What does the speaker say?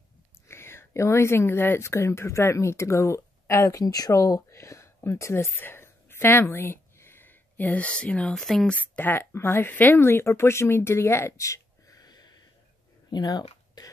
The only thing that's going to prevent me to go out of control onto this family is, you know, things that my family are pushing me to the edge. You know.